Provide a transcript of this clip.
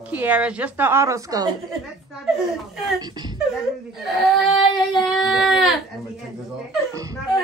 Kiara, just the autoscope. Let's start with the mom. That will be the last one. At the end, okay? Not.